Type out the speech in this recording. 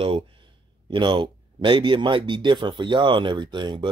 So, you know, maybe it might be different for y'all and everything. But